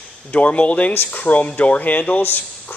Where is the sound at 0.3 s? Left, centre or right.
Left.